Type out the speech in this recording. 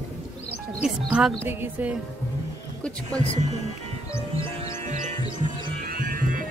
इस भागदौड़ से कुछ पल सुकून के।